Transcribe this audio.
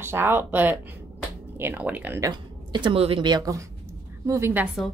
Out, but you know, what are you gonna do? It's a moving vehicle, moving vessel.